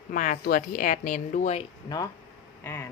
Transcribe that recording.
มาตัวที่แอดเน้นด้วยเนาะ